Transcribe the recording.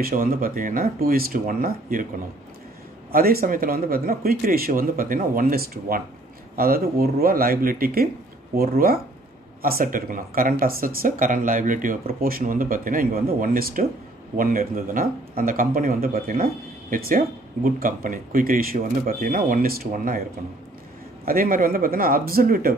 Ratio வந்து பார்த்தீங்கன்னா 2:1 இருக்கணும். அதே சமயத்தில் வந்து பார்த்தீங்கன்னா குயிக் ரேஷியோ வந்து பார்த்தீங்கன்னா 1:1, அதாவது 1 ரூபா லைபிலிட்டிக்கு 1 ரூபா அசட் இருக்கணும். Current assets current liability proportion வந்து பார்த்தீங்கன்னா இங்கே வந்து 1:1 இருந்ததுன்னா அந்த கம்பெனி வந்து பார்த்தீங்கன்னா it's a good company. Quick ratio வந்து பார்த்தீங்கன்னா 1:1 இருக்கணும். அதே மாதிரி வந்து பார்த்தீங்கன்னா அப்சல்யூட்.